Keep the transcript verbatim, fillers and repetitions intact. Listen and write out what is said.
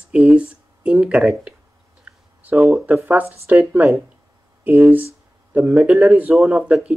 Is incorrect. So the first statement is the medullary zone of the kidney.